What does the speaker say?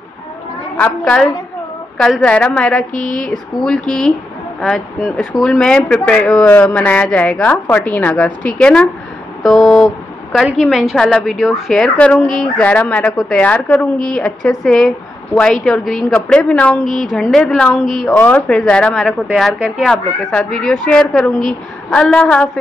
अब कल ज़ायरा मायरा की स्कूल में मनाया जाएगा 14 अगस्त, ठीक है ना। तो कल की मैं इंशाल्लाह वीडियो शेयर करूंगी। ज़ायरा मायरा को तैयार करूंगी अच्छे से, वाइट और ग्रीन कपड़े पहनाऊंगी, झंडे दिलाऊंगी और फिर ज़ायरा मायरा को तैयार करके आप लोग के साथ वीडियो शेयर करूंगी। अल्लाह हाफिज़।